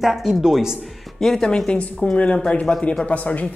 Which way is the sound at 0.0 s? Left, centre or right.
Centre.